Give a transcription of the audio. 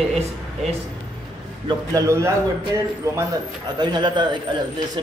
Lo Kettle lo manda, acá hay una lata de